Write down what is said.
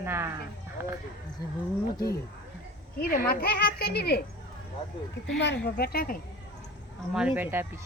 না। কি রে, মাথায় হাত কেন রে? কি তোমার বেটা খাই? আমার বেটা।